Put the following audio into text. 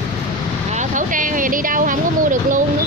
Khẩu trang thì đi đâu không có mua được luôn nữa.